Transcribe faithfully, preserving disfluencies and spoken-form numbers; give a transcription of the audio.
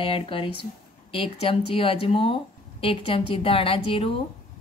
Add કરીશું. એક ચમચી અજમો, એક ચમચી ધાણા જીરું.